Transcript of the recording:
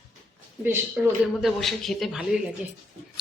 বেশ রোদের মধ্যে বসে খেতে ভালোই লাগে।